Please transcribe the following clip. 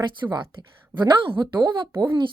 Працювати. Вона готова повністю.